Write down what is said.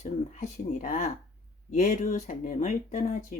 말씀하시니라. 예루살렘을 떠나지.